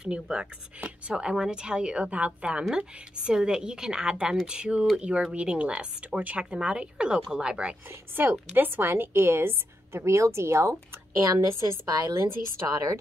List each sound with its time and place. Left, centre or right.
0.0 s speech: centre
7.9 s a woman's voice: right
12.6 s a woman's voice: right